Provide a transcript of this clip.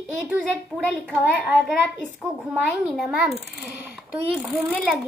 A to Z पूरा लिखा हुआ है। और अगर आप इसको घुमाएंगी ना मैम तो ये घूमने लग।